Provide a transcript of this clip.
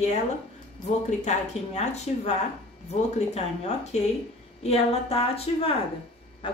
Ela, vou clicar aqui em ativar, vou clicar em OK e ela tá ativada.